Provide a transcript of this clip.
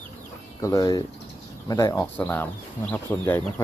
ก็เลย ไม่ได้ออกสนามนะครับ ส่วนใหญ่ไม่ค่อย